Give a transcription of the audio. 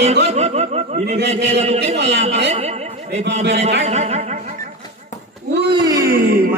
Ikot. Binigay kay Latukin, wala pa rin. Rebound by Ricard. Uy!